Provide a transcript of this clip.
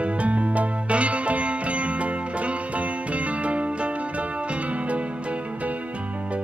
(no speech)